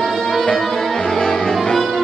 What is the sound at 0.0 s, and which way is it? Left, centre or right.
Music, centre.